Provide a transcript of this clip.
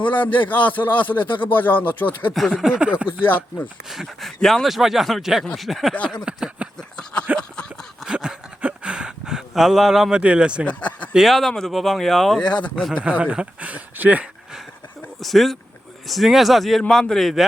Ulan diye ki asıl asıl öteki bacağında çok etmiş, bu öküzü yatmış. Yanlış bacağını çekmiş. Allah rahmet eylesin. İyi adamıydı baban ya. İyi adamın tabii. Şey, sizin esas yer Mandıra'ydı.